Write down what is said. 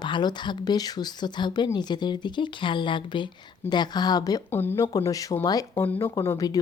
ভালো থাকবে, সুস্থ থাকবে, নিজেদের দিকে খেয়াল রাখবে। দেখা হবে অন্য কোনো সময় অন্য কোনো ভিডিও।